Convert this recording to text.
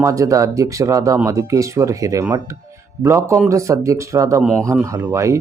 ಸಮಾಜದ ಅಧ್ಯಕ್ಷರಾದ ಮಧುಕೇಶ್ವರ್ ಹಿರೇಮಠ್, ಬ್ಲಾಕ್ ಕಾಂಗ್ರೆಸ್ ಅಧ್ಯಕ್ಷರಾದ ಮೋಹನ್ ಹಲ್ವಾಯಿ.